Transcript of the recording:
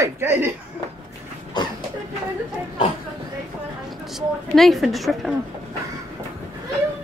Get in. Nathan, just rip it off.